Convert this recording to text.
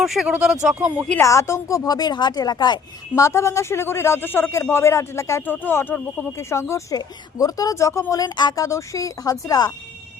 সংঘর্ষে গুরুতর জখম মহিলা, আতঙ্ক ভবের হাট এলাকায়। মাথাভাঙ্গা শিলিগুড়ি রাজ্য সড়কের ভবের হাট এলাকায় টোটো অটোর মুখোমুখি সংঘর্ষে গুরুতর জখম হলেন একাদশী হাজরা।